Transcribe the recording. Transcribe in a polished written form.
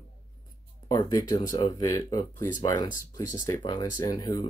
are victims of it, of police violence, police and state violence, and who